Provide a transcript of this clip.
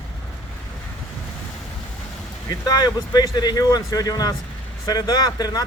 Вітаю, безпечний регіон. Сьогодні у нас середа, 13.